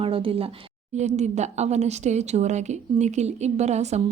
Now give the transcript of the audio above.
ಮಾಡೋದಿಲ್ಲ ಎಂದಿದ್ದ ಅವನಷ್ಟೇ ಜೋರಾಗಿ. ನಿಖಿಲ್ ಇಬ್ಬರ.